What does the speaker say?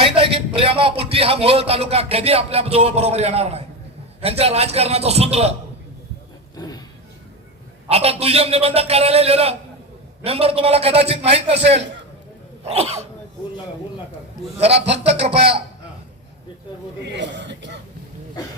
माहित आहे की प्रेमापोटी हा मोहोळ तालुका कधी आपल्या जवळ बरोबर येणार नाही. यांच्या राजकारणाचं सूत्र आता दुय्यम निबंधक कार्यालय लिहिलं. मेंबर, तुम्हाला कदाचित माहित नसेल, जरा फक्त कृपया.